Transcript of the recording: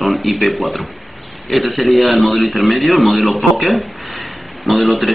Son IP4. Este sería el modelo intermedio, el modelo Pocket, modelo.